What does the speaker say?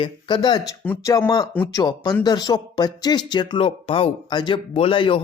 કદાચ ઊંચામાં ઊંચો 1525 જેટલો ભાવ આજે બોલાયો.